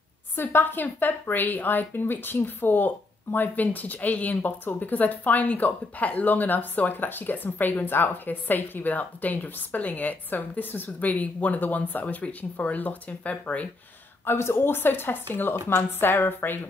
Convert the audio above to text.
So back in February, I'd been reaching for my vintage Alien bottle because I'd finally got pipette long enough so I could actually get some fragrance out of here safely without the danger of spilling it. So this was really one of the ones that I was reaching for a lot in February. I was also testing a lot of Mancera fragrances.